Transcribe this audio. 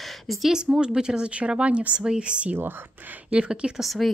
Здесь может быть разочарование в своих силах или в каких-то своих.